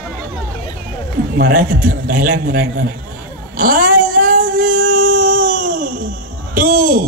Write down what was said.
ಮರ್ಯಾಕತ್ತಾನ, dialogue ಮರ್ಯಾಕತ್ತಾನ. I love you too.